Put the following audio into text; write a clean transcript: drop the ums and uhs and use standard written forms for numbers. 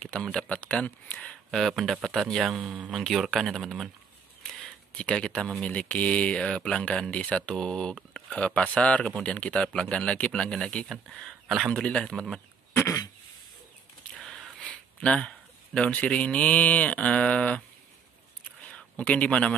Kita mendapatkan pendapatan yang menggiurkan ya teman-teman. Jika kita memiliki pelanggan di satu pasar, kemudian kita pelanggan lagi, pelanggan lagi kan, alhamdulillah ya teman-teman. Nah, daun sirih ini mungkin di mana-mana.